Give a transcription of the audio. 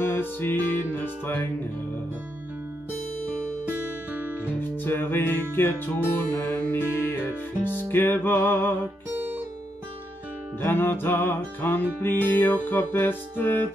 Sine strenger. Løfter ikke tonen i et fiskevak. Denne dag kan bli vår beste.